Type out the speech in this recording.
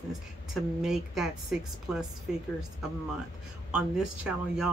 To make that 6+ figures a month. On this channel, y'all.